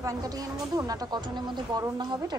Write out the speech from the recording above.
Pan cutting এর মধ্যে, ওড়নাটা কটনের মধ্যে বড় ওড়না হবে। এটা।